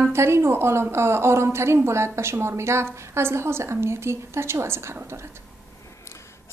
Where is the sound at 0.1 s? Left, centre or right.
Right.